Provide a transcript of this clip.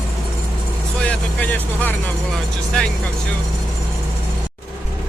Соя тут, звісно, гарна була, чистенька, все.